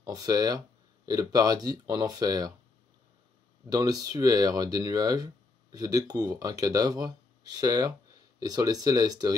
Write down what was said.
En fer, et le paradis en enfer. Dans le suaire des nuages, je découvre un cadavre, chair, et sur les célestes.